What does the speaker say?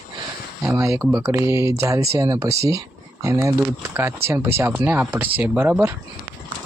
એમાં એક બકરી ઝાલશે અને પછી એને દૂધ કાઢશે ને પછી આપણને આપશે, બરાબર.